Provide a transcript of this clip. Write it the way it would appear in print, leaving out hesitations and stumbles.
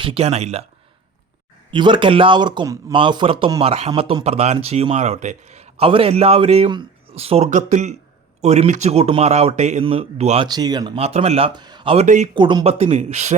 രക്ഷിക്കാനായില്ല. ഇവർക്കെല്ലാവർക്കും മഗ്ഫിറത്തും മർഹമത്തും പ്രദാനം ചെയ്യുമാറാവട്ടെ. അവരെല്ലാവരെയും സ്വർഗത്തിൽ ഒരുമിച്ച് കൂട്ടുമാറാവട്ടെ എന്ന് ദുആ ചെയ്യുകയാണ്. മാത്രമല്ല, അവരുടെ ഈ കുടുംബത്തിന്